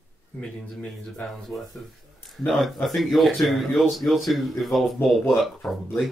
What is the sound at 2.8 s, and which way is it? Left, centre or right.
Speech, centre.